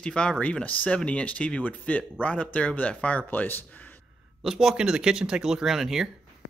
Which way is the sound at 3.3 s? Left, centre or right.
Left.